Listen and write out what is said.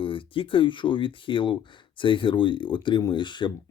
тікаючого відхилу. Цей герой отримує ще.